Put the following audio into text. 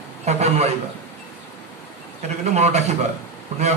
হ'ব নোৱাৰিবা। সেইটো কিন্তু মনত ৰাখিবা। কোনোৱে।